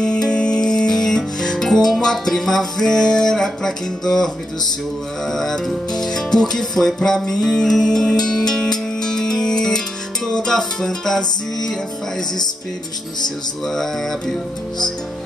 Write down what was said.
Como a primavera pra quem dorme do seu lado, porque foi pra mim. Toda fantasia faz espelhos nos seus lábios.